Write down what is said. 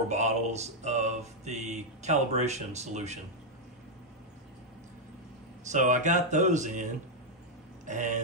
Bottles of the calibration solution. So I got those in, and